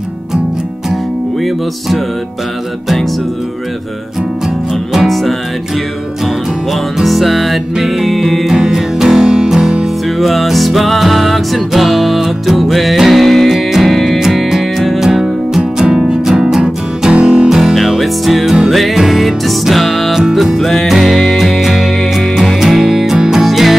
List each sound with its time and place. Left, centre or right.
1.4 s music: centre
4.9 s music: centre
10.0 s music: centre
17.1 s music: right
17.5 s music: centre
23.1 s music: centre
23.4 s music: centre